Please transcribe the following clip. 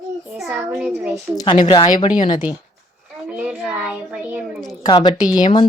ఏశావును ద్వేషించెను అని వ్రాయబడి ఉన్నది. అని వ్రాయబడి ఉన్నది. కాబట్టి ఏమందు?